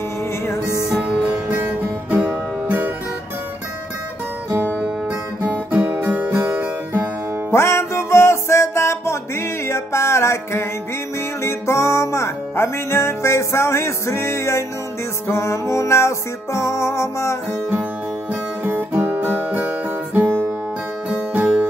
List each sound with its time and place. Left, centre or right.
1.5 s music: right
5.4 s music: right
7.5 s music: left
18.6 s guitar: right
20.2 s music: right
21.1 s music: right